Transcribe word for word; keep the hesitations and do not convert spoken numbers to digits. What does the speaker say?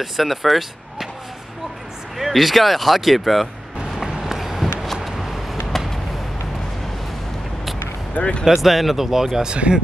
Send the first. You just gotta huck it, bro. That's the end of the vlog, guys.